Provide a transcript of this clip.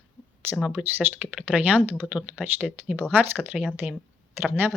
Це, мабуть, все ж таки про троянду, бо тут, бачите, і болгарська троянда, і травнева.